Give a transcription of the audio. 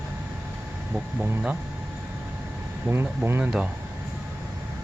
먹나? 먹는다.